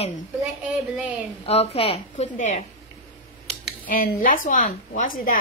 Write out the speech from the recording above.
Airplane. Okay, put there. And last one, what is that?